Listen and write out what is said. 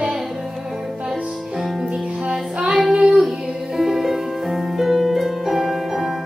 Better, but because I knew you.